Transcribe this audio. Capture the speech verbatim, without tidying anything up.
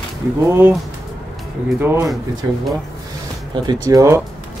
그리고 여기도 이렇게 제거가 다 됐지요.